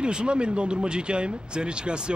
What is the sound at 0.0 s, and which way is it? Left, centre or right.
Speech, right.